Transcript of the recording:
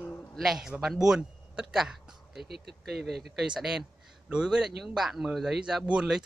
lẻ và bán buôn tất cả cái cây về cái cây xạ đen. Đối với lại những bạn mà lấy ra buôn lấy.